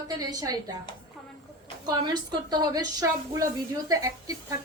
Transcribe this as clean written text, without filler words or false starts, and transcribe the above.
এই শাড়িটা কমেন্টস করতে হবে, সবগুলো ভিডিওতে অ্যাক্টিভ থাকতে।